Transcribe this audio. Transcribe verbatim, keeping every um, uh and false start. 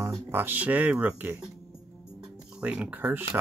Pache rookie. Clayton Kershaw.